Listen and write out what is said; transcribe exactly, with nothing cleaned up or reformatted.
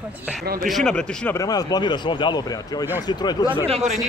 Tišina bre, tišina bre, nemoj da nas blamiraš ovde, alo bre, znači, ovo idemo svi troje druži. Gore.